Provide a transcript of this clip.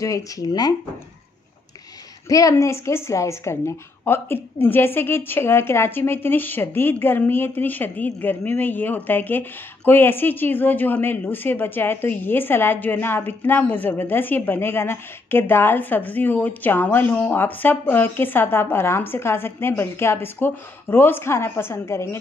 जो है छीलना है, फिर हमने इसके स्लाइस करने हैं। और जैसे कि कराची में इतनी शदीद गर्मी है, इतनी शदीद गर्मी में ये होता है कि कोई ऐसी चीज़ हो जो हमें लू से बचाए, तो ये सलाद जो है ना अब इतना ज़बरदस्त ये बनेगा ना कि दाल सब्ज़ी हो, चावल हो, आप सब के साथ आप आराम से खा सकते हैं, बल्कि आप इसको रोज़ खाना पसंद करेंगे।